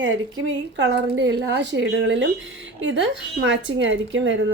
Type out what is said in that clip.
ആയിരിക്കും. ഈ കളറിന്റെ എല്ലാ ഷെയ്ഡുകളിലും ഇത് മാച്ചിങ് ആയിരിക്കും വരുന്നത്.